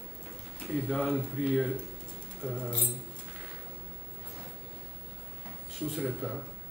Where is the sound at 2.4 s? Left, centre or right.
Centre.